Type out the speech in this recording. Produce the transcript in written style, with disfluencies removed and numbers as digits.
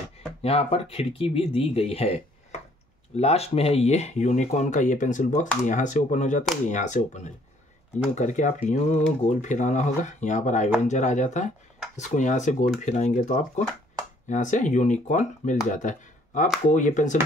यहाँ पर खिड़की भी दी गई है। लास्ट में है ये यूनिकॉर्न का ये पेंसिल बॉक्स, ये यहाँ से ओपन हो जाता है, ये यहाँ से ओपन हो जाता है। यूँ करके आप यूँ गोल फिराना होगा, यहाँ पर आइवेंजर आ जाता है। इसको यहाँ से गोल फिराएंगे तो आपको यहाँ से यूनिकॉर्न मिल जाता है। आपको ये पेंसिल।